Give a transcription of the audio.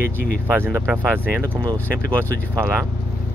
De fazenda para fazenda, como eu sempre gosto de falar.